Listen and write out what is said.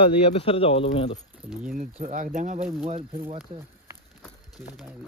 ये अभी सर जाओ लो यहाँ तो। ये रख देंगे भाई मोबाइल फिर वो।